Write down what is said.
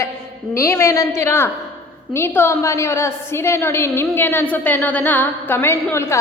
ನೀವೇನಂತೀರಾ? ನೀತು ಅಂಬಾನಿಯವರ ಸೀರೆ ನೋಡಿ ನಿಮ್ಗೇನು ಅನಿಸುತ್ತೆ ಅನ್ನೋದನ್ನು ಕಮೆಂಟ್ ಮೂಲಕ.